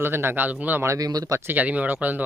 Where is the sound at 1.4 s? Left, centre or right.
Right.